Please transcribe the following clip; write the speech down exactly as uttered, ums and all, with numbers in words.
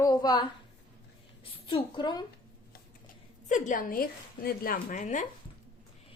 Корова з цукром. Це для них, не для мене.